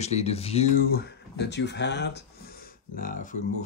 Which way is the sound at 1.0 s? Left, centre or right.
Left.